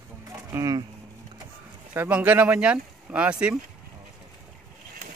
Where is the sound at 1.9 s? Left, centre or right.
Right.